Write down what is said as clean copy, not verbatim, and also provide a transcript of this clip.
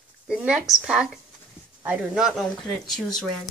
The next pack, I do not know, I'm going to choose random.